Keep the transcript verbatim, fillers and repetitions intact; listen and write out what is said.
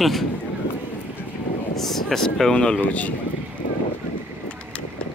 Jest pełno ludzi.